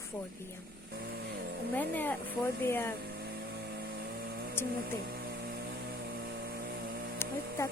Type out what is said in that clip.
Фобія. У мене фобія темноти. Ось так.